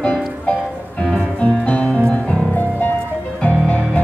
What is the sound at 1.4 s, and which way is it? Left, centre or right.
Music, centre.